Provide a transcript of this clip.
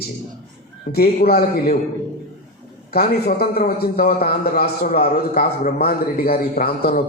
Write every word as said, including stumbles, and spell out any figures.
ఇంకే కులాలకి లేవు. కానీ స్వతంత్రం వచ్చిన తర్వాత ఆంధ్ర రాష్ట్రంలో ఆ రోజు కాసు బ్రహ్మానంద రెడ్డి గారు ఈ ప్రాంతంలో.